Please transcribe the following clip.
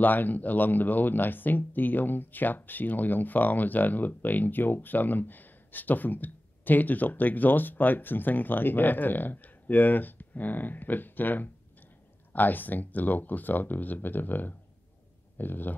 Lying along the road, and I think the young chaps, you know, young farmers then were playing jokes on them, stuffing potatoes up the exhaust pipes and things like that. Yeah. Yes. But I think the locals thought it was a bit of a, it was a